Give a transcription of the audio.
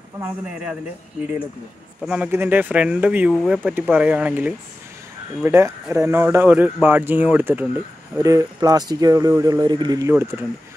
അപ്പോൾ നമുക്ക് നേരെ അതിന്റെ വീഡിയോയിലേക്ക് പോകാം. അപ്പോൾ നമുക്കിതിന്റെ ഫ്രണ്ട് വ്യൂവെ പറ്റി പറയുകയാണെങ്കിൽ ഇവിടെ റെനോയുടെ ഒരു ബാഡ്ജിങ് കൊടുത്തിട്ടുണ്ട്, ഒരു പ്ലാസ്റ്റിക്കോട് കൂടിയുള്ള ഒരു ഗ്രില്ല് കൊടുത്തിട്ടുണ്ട്.